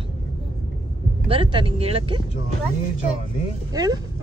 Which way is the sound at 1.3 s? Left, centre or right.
Centre.